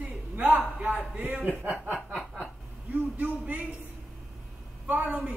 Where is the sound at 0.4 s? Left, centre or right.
Right.